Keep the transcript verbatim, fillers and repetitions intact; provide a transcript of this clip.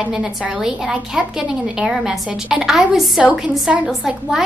Minutes early, and I kept getting an error message, and I was so concerned. I was like, why